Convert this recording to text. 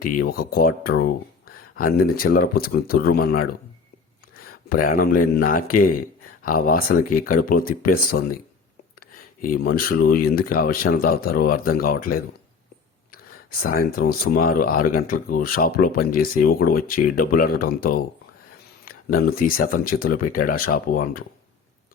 ఒక క్వార్టరు అందిన చిల్లర పుచ్చుకుని తుర్రుమన్నాడు. ప్రయాణం లేని నాకే ఆ వాసనకి కడుపులో తిప్పేస్తోంది. ఈ మనుషులు ఎందుకు ఆ విషయాన్ని తాగుతారో అర్థం కావట్లేదు. సాయంత్రం సుమారు 6 గంటలకు షాపులో పనిచేసే యువకుడు వచ్చి డబ్బులు అడగడంతో నన్ను తీసి అతని చేతిలో పెట్టాడు ఆ షాపు ఓనరు.